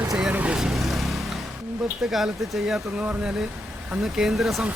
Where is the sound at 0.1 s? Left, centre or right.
Centre.